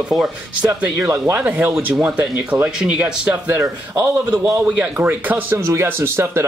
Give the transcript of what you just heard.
Before. Stuff that you're like, why the hell would you want that in your collection? You got stuff that are all over the wall. We got great customs. We got some stuff that